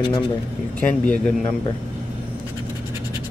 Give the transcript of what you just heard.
Number. You can be a good number.